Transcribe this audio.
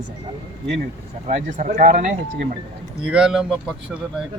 ಇಲ್ಲ. ಏನು ಹೇಳ್ತೀರಿ ಸರ್? ರಾಜ್ಯ ಸರ್ಕಾರನೇ ಹೆಚ್ಚಿಗೆ ಮಾಡಿದ್ದಾರೆ. ಈಗ ನಮ್ಮ ಪಕ್ಷದ ನಾಯಕರು.